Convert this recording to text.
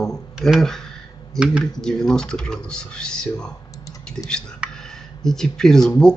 R, Y 90 градусов. Все, отлично. И теперь сбоку.